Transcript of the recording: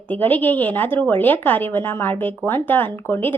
ವ್ಯಕ್ತಿಗಳಿಗೆ ಏನಾದರೂ ಒಳ್ಳೆಯ ಕಾರ್ಯವನ್ನು ಮಾಡಬೇಕು ಅಂತ ಅಂದ್ಕೊಂಡಿದ್ರೆ.